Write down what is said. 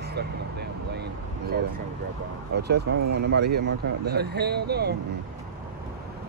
Stuck in a damn lane. Yeah. Cars trying to drive by. Oh, trust me, I don't want nobody to hit my car. Hell no. Mm-mm.